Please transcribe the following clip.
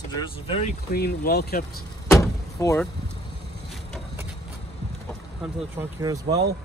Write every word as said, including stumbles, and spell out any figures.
There's a very clean, well-kept Ford. Onto the trunk here as well.